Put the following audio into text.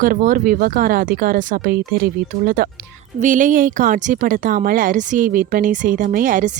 நுகர்வோர் விவகார அதிகார சபை தெரிவித்துள்ளது. விலையை காட்சிப்படுத்தாமல் அரிசியை விற்பனை செய்தமை அரிசி.